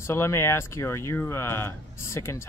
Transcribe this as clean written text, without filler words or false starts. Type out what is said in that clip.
So let me ask you, are you sick and